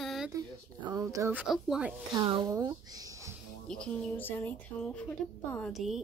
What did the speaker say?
Out of a white towel. You can use any towel for the body.